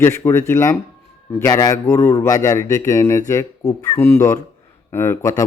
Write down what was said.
জিজ্ঞেস করেছিলাম যারা গরুর বাজার ডেকে এনেছে, খুব সুন্দর কথা।